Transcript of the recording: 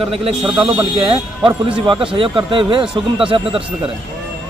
करने के लिए श्रद्धालु बन के आए और पुलिस विभाग का सहयोग करते हुए सुगमता से अपने दर्शन करें।